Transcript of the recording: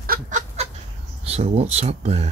So what's up there?